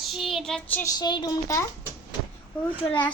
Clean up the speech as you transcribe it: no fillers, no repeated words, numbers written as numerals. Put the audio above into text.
এটা হচ্ছে সেই রুমটা। ও চলে।